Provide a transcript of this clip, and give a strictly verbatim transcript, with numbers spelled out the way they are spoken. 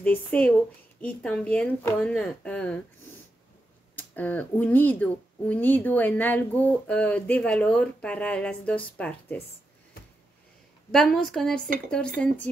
Deseo y también con uh, uh, unido, unido en algo uh, de valor para las dos partes. Vamos con el sector sentimental.